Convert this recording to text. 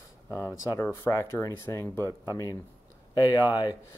It's not a refractor or anything, but I mean, AI.